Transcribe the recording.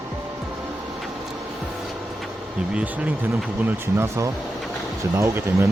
위에 실링 되는 부분을 지나서 이제 나오게 되면.